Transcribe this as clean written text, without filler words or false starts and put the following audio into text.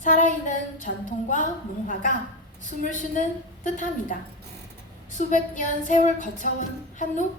살아있는 전통과 문화가 숨을 쉬는 듯합니다. 수백 년 세월 거쳐온 한옥.